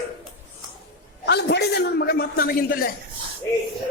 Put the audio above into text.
ಅಲ್ಲಿ ಬಡಿದೆ ನನ್ನ ಮಗ ಮತ್ತೆ ನನಗಿಂತಲೇ.